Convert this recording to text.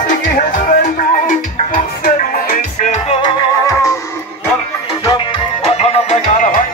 Que respeito por ser um vencedor. Bora, chama, bota na pegada, vai.